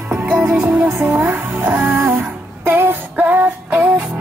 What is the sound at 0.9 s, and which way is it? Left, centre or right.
Music, right.